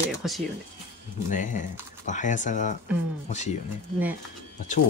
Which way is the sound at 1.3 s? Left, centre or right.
Left.